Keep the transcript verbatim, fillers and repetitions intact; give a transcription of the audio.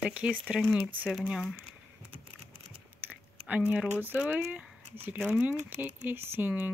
Такие страницы в нем. Они розовые, зелененькие и синенькие.